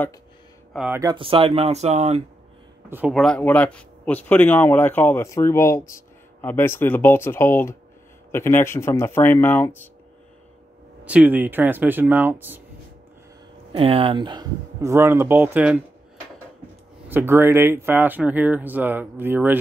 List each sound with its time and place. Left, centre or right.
0.7 s speech: centre; by 2.2 s right
2.9 s speech: centre
11.1 s speech: centre
13.7 s speech: right; by 15.8 s centre
17.1 s speech: centre